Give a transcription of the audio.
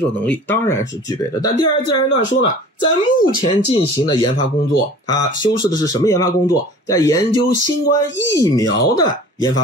种能力当然是具备的。但第二自然段说了，在目前进行的研发工作，它修饰的是什么研发工作？在研究新冠疫苗的研发。